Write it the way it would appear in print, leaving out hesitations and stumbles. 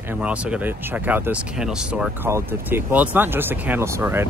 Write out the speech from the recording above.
And we're also gonna check out this candle store called Diptyque. Well, it's not just a candle store, right?